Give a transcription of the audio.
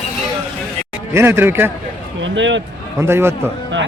ಏನು ಹೇಳ್ತೀರಿ ಇವಕ್ಕೆ? 150. 150.